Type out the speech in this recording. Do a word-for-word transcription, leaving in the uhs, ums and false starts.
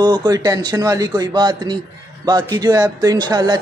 तो कोई टेंशन वाली कोई बात नहीं। बाकी जो है अब तो इंशाल्लाह।